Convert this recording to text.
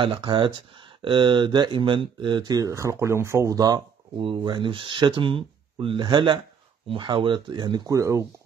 حلقات دائما تخلقوا لهم فوضى ويعني الشتم والهلع ومحاولة يعني كل.